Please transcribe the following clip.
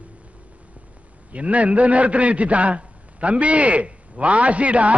என்ன இந்த நேரத்துல நிறுத்திட்டான்? தம்பி வாசிடா.